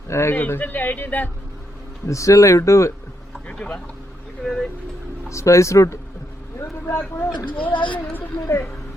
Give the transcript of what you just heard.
ആയിക്കോട്ടെ. ഇഷ്ടല്ല YouTube. Spice route.